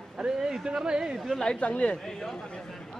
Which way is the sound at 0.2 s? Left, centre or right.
Centre.